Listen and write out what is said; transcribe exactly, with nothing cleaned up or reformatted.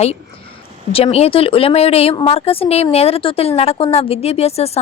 ജംഇയ്യത്തുൽ ഉലമയുടെയും മർക്കസിന്റെയും നേതൃത്വത്തിൽ നടക്കുന്ന വിദ്യാഭ്യാസ.